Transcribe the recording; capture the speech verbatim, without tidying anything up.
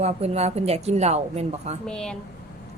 ว่าเพิ่นว่าเพิ่นอยากกินเหล้าแม่นบ่คะ แม่น